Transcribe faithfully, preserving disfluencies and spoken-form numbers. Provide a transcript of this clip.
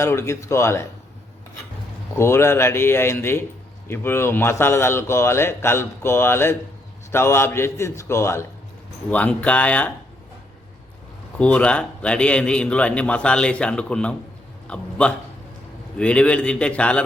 ఉడికించుకోవాలి. కూర రెడీ అయింది. ఇప్పుడు మసాలా చల్లుకోవాలి, కలుపుకోవాలి, స్టవ్ ఆఫ్ చేసి దించుకోవాలి. వంకాయ కూర రెడీ అయింది. ఇందులో అన్ని మసాలాలు వేసి వండుకున్నాం. అబ్బా, వేడి వేడి తింటే చాలా.